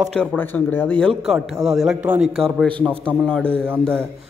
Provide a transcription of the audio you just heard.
Software production கிடையாது. எல்காட், அதாவது electronic corporation of Tamil Nadu, அந்த